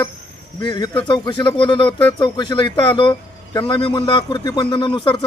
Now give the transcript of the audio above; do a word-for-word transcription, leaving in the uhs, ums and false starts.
मी इथं चौकशीला बोलवलं होतं, चौकशीला इथं आलो. त्यांना मी म्हणलं आकृती बंधनानुसार.